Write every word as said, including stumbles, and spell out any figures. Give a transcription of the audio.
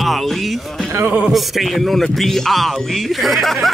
Ali. Skating on the B Ali.